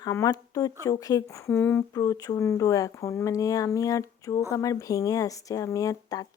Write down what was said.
আমার তো চোখে ঘুম প্রচণ্ড এখন, মানে আমি আর চোখ আমার ভেঙে আসছে, আমি আর তাকিয়ে।